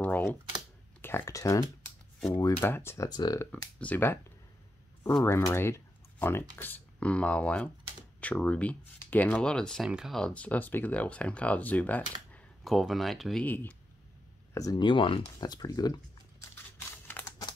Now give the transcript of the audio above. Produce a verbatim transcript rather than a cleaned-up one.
Roll, Cacturne, Woobat, that's a Zubat, Remoraid, Onix, Mawile, Cherubi. Getting a lot of the same cards. Oh, speaking of the same cards, Zubat, Corviknight V. That's a new one. That's pretty good.